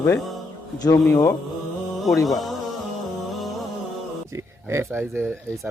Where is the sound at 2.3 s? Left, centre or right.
Centre.